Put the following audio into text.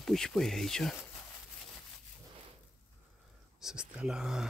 Pui și pe ei aici. Să stea la.